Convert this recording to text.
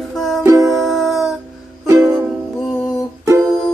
Fama hubbuku.